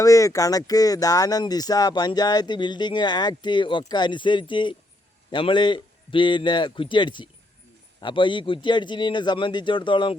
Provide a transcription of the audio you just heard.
കണക്ക്, ദാനം, ദിശ, പഞ്ചായത്ത് ബിൽഡിങ് ആക്ട് ഒക്കെ അനുസരിച്ച് നമ്മൾ പിന്നെ കുറ്റിയടിച്ച്. അപ്പോൾ ഈ കുറ്റിയടിച്ചതിനെ സംബന്ധിച്ചിടത്തോളം.